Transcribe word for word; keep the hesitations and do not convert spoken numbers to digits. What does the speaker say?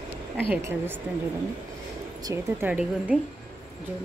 ఎట్లా చూస్తుంది చూడండి, చేతి తడిగుంది. జూమ్.